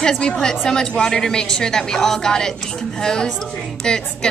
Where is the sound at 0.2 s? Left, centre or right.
Centre.